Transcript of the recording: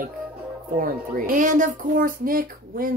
4 and 3. And of course, Nick wins.